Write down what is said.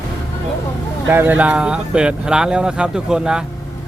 ได้เวลาเปิดร้านแล้วนะครับทุกคนนะ